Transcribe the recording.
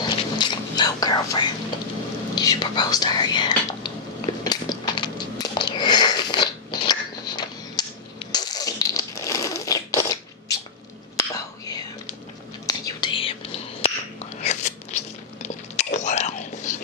Little girlfriend. You should propose to her yet? Oh yeah. You did. Well.